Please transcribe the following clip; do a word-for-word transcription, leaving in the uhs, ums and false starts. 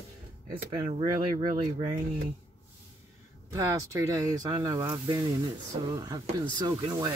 It's been really, really rainy past two days. I know I've been in it, so I've been soaking wet.